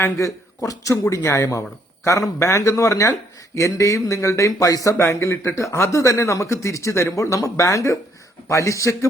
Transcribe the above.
Bank കുറച്ചും കൂടി ന്യായമാവണം. കാരണം ബാങ്ക് എന്ന് പറഞ്ഞാൽ എന്റെയും നിങ്ങളുടെയും പൈസ ബാങ്കിൽ ഇട്ടിട്ട് അത് തന്നെ നമുക്ക് തിരിച്ചു തരുമ്പോൾ നമ്മൾ ബാങ്ക് പലിശക്ക്.